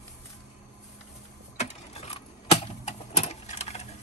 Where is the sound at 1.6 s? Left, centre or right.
Centre.